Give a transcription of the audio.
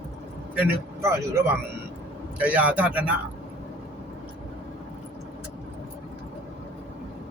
เส้นนี้ก็อยู่ระหว่าง ชัยยาท่าชนะ